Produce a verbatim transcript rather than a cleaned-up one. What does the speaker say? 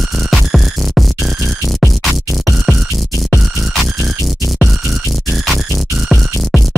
(no speech)